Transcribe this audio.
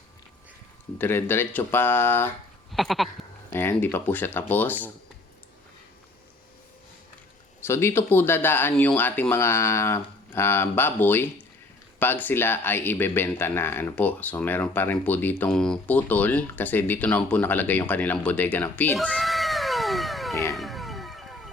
Dire-diretso pa. Ayan, di pa po siya tapos. So dito po dadaan yung ating mga baboy pag sila ay ibebenta na. Ano po? So meron pa rin po ditong putol kasi dito naman po nakalagay yung kanilang bodega ng feeds. Ayan.